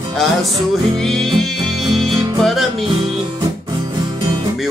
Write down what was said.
A sorrir para mim. Meu